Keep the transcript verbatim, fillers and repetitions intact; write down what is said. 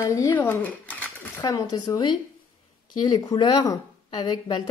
Un livre très Montessori qui est Les couleurs avec Balthazar.